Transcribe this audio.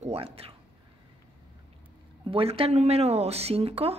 4. Vuelta número 5.